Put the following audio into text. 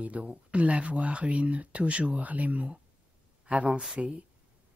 D'autres. La voix ruine toujours les mots. Avancer.